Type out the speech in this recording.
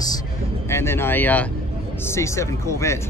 And then a C7 Corvette.